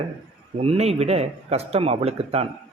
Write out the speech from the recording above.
உன்னை விட கஷ்டம் அவளுக்குத்தான்.